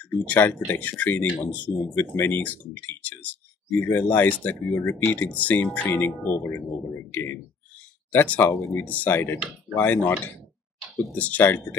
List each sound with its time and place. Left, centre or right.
0.2 s speech: left
2.0 s speech: left